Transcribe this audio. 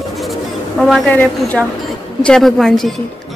मम्मा कर रहे पूजा। जय भगवान जी की।